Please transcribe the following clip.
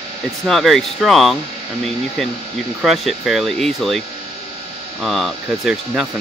It's not very strong. I mean, you can crush it fairly easily because there's nothing.